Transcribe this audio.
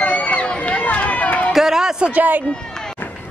Good hustle, Jaden.